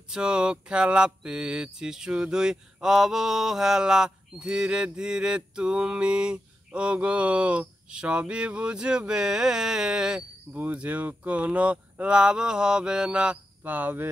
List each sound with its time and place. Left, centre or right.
0.1 s mantra: centre
10.5 s mantra: right